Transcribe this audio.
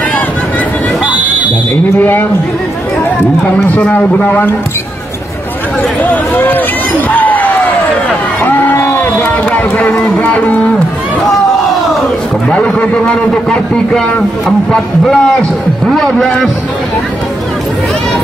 Dan ini dia bintang nasional Gunawan. Oh, gagal kali ini Galuh. Kembali keuntungan untuk Kartika 14-12.